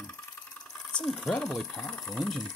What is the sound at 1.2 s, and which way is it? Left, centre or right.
Speech, centre.